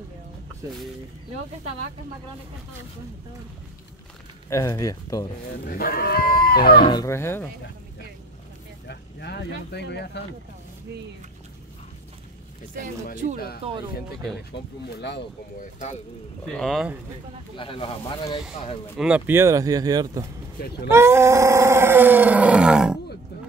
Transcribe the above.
Sí. Luego que esta vaca es más grande que todos, pues, todo. Ese sí es toro. Es el rejero. Ya no tengo ya sal. Sí. Este animalita, chulo toro. Hay gente que les compra un volado como de sal. Sí. Ah. Sí. Se los amarran ahí pasan. Una piedra, sí es cierto. Qué chulada.